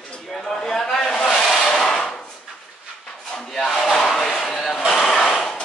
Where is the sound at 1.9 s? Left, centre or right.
Left.